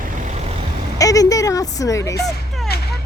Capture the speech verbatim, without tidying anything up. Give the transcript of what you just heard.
Evinde rahatsın öyleyse.